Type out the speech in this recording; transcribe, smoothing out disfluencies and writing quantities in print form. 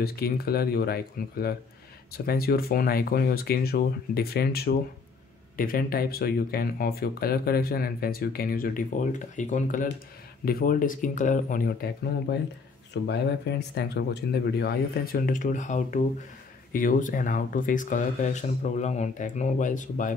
Skin color, your icon color. So friends, your phone icon, your skin show different types, so you can off your color correction, and friends, you can use your default icon color, default skin color on your Tecno mobile. So bye bye friends, thanks for watching the video. I hope friends you understood how to use and how to fix color correction problem on Tecno mobile. So bye.